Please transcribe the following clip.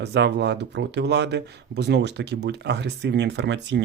За владу, проти влади, бо знову ж таки будуть агресивні інформаційні.